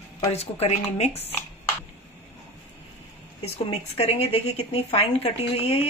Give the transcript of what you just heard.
और इसको करेंगे मिक्स। इसको मिक्स करेंगे। देखिए कितनी फाइन कटी हुई है ये।